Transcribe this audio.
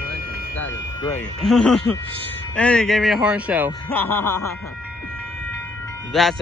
That is great. And he gave me a horn show. That's